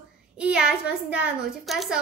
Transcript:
E ativa assim da notificação.